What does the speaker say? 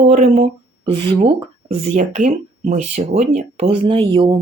Повторимо звук, з яким ми сьогодні познайомилися.